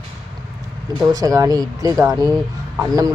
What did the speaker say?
దోశ కానీ, ఇడ్లీ కానీ, అన్నం.